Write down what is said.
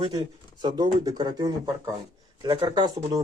Садовий декоративний паркан. Для каркасу буду.